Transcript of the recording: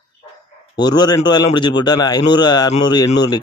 1 ரூபா 2 ரூபாயெல்லாம் பிடிச்சி போட்டு, ஆனால் 500 600 800.